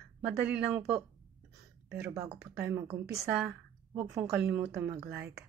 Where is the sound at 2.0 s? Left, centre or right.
Centre.